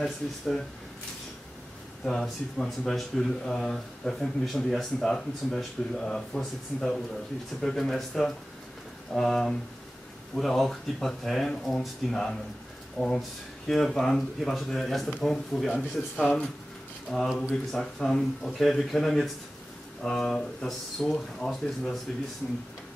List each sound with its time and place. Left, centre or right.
0.0 s speech: centre
2.0 s speech: centre
15.7 s speech: centre